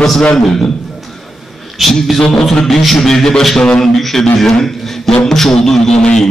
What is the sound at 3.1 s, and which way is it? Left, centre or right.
Speech, centre.